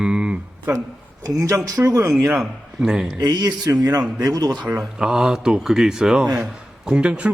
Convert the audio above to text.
그러니까 공장 출고용이랑 네. AS용이랑 내구도가 달라요. 아, 또 그게 있어요? 네. 공장.